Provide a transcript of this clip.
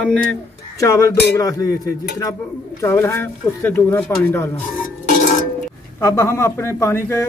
हमने चावल 2 गिलास लिए थे, जितना चावल है उससे दोगुना पानी डालना। अब हम अपने पानी के।